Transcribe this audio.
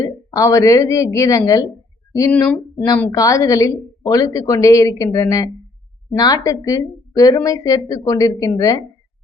அவர் எழுதிய கீதங்கள் இன்னும் நம் காதுகளில் ஒலித்து கொண்டே இருக்கின்றன. நாட்டுக்கு பெருமை சேர்த்து கொண்டிருக்கின்ற.